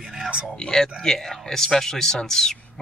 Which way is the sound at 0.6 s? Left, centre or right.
Left.